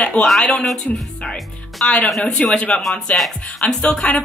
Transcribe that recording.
Well, I don't know too much about Monsta X. I'm still kind of